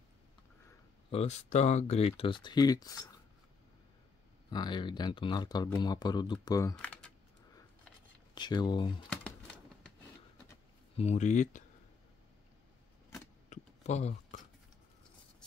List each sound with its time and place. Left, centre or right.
1.1 s speech: left
4.5 s speech: centre
8.4 s speech: centre
11.0 s speech: left
13.5 s a sound: left